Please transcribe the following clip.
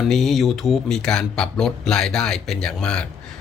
นี้ YouTube มีการปรับลดรายได้เป็นอย่างมาก